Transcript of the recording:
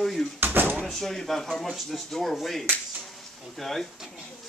I want to show you about how much this door weighs, okay?